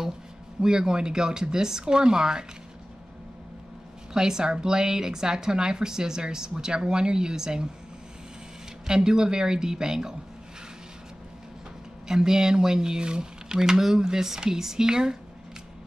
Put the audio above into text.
We are going to go to this score mark, place our blade, X-Acto knife or scissors, whichever one you're using, and do a very deep angle. And then when you remove this piece here,